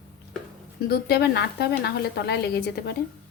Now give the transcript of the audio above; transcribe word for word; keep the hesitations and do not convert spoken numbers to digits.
দুধটা এবার নাড়তে হবে, না হলে তলায় লেগে যেতে পারে।